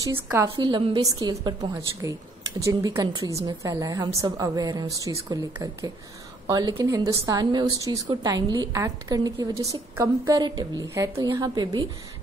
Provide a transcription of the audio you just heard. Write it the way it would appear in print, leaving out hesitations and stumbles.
चीज़ काफ़ी लंबे स्केल पर पहुंच गई, जिन भी कंट्रीज़ में फैला है, हम सब अवेयर हैं उस चीज़ को लेकर के। और लेकिन हिंदुस्तान में उस चीज़ को टाइमली एक्ट करने की वजह से कंपैरेटिवली है तो यहाँ पे भी।